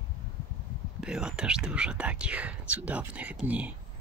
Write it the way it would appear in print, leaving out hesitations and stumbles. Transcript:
Było też dużo takich cudownych dni.